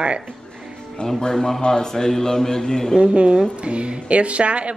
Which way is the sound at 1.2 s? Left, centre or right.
Left.